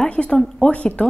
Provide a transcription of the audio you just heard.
Τουλάχιστον όχι τόσο.